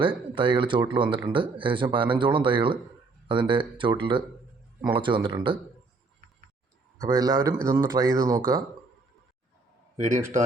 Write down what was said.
തൈകൾ ചുവട്ടിൽ വന്നിട്ടുണ്ട്. ഏകദേശം 15ഓളം തൈകൾ അതിന്റെ ചുവട്ടിൽ മുളച്ച് വന്നിട്ടുണ്ട്. അപ്പോൾ എല്ലാവരും ഇതൊന്ന് ട്രൈ ചെയ്ത് നോക്കുക. വീഡിയോ ഇഷ്ടമായി.